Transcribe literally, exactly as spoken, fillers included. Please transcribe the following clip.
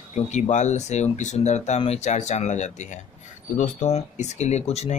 क्योंकि बाल से उनकी सुंदरता में चार चांद लग जाती है। तो दोस्तों, इसके लिए कुछ नहीं।